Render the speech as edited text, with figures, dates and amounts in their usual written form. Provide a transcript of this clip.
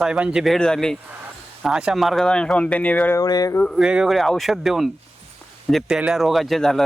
साहेबांची भेट झाली. अशा मार्गदर्शन त्यांनी वेळोवेळी वेगवेगळे औषध देऊन, म्हणजे तेल्या रोगाचे झालं.